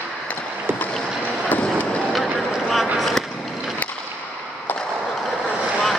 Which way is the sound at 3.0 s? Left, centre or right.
Centre.